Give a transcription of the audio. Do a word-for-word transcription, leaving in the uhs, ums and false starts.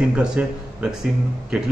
કરશે, વેક્સિન કેટલી.